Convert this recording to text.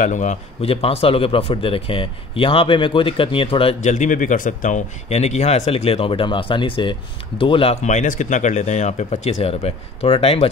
लूँगा, मुझे 5 सालों के प्रॉफिट दे रखे हैं। यहाँ पे मैं कोई दिक्कत नहीं है, थोड़ा जल्दी में भी कर सकता हूँ, यानी कि यहाँ ऐसा लिख लेता हूँ बेटा मैं आसानी से, 2 लाख माइनस कितना कर लेते हैं यहाँ पे 25,000 रुपये, थोड़ा टाइम।